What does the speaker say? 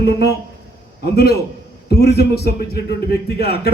ఉన్నాం. అందులో టూరిజంకు సంబంధించినటువంటి వ్యక్తిగా అక్కడ.